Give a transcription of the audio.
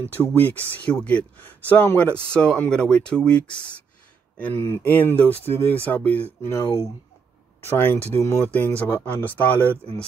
In 2 weeks he will get. So I'm gonna wait 2 weeks, and in those 2 weeks I'll be, you know, trying to do more things about on the Stallord and the